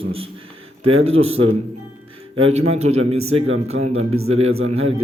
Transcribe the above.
Değerli dostlarım, Ercüment Hocam Instagram kanalından bizlere yazan herkese